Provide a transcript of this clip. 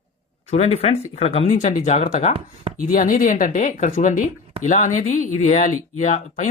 చూడండి ఫ్రెండ్స్, ఇక్కడ గమనించండి జాగ్రత్తగా. ఇది అనేది ఏంటంటే ఇక్కడ చూడండి, ఇలా అనేది ఇది వేయాలి. పైన.